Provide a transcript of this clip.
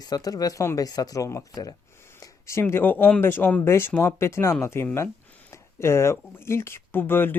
Satır ve son 5 satır olmak üzere. Şimdi o 15-15 muhabbetini anlatayım ben. İlk bu böldüğüm